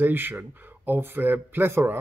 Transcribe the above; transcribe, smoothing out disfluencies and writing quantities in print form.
Of a plethora.